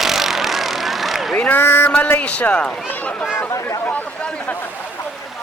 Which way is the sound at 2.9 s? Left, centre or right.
Left.